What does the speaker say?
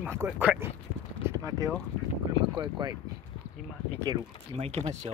車怖い怖い。ちょっと待てよ。車怖い怖い。今行ける。今行けますよ。